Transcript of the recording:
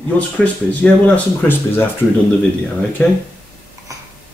You want some Crispies? Yeah, we'll have some Crispies after we've done the video, okay?